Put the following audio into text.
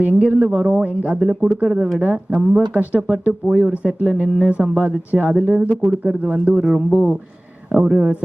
எங்கேருந்து வரோம், அதில் கொடுக்கறத விட நம்ம கஷ்டப்பட்டு போய் ஒரு செட்டில் நின்று சம்பாதிச்சு அதிலிருந்து கொடுக்கறது வந்து ஒரு ரொம்ப ஒரு.